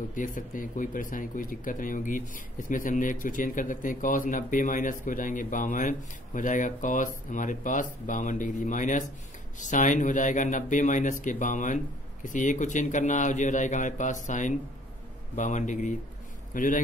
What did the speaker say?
लोग देख सकते हैं, कोई परेशानी कोई दिक्कत नहीं होगी। इसमें से हमने एक को चेंज कर सकते हैं, कॉस 90 माइनस के हो जाएंगे 52, हो जाएगा कॉस हमारे पास 52 degree minus sign हो जाएगा 90 माइनस के 52, किसी एक को चेंज करना है हो जाएगा हमारे पास साइन 52 डिग्री, हो जाएगा।